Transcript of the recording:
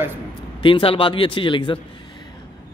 इसमें। 3 साल बाद भी अच्छी चलेगी सर।